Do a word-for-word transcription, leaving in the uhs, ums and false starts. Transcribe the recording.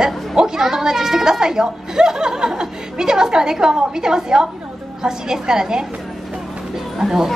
大きなお友達してくださいよ。見てますからね、クマも見てますよ。腰ですからね。あの。